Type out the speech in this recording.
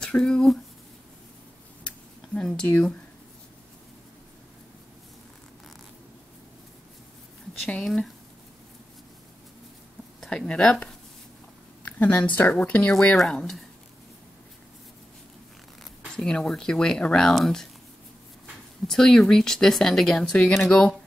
Through and then do a chain, tighten it up, and then start working your way around. So you're going to work your way around until you reach this end again. So you're going to go